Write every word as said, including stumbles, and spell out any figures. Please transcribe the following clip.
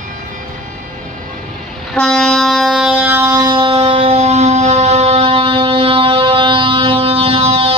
(no speech)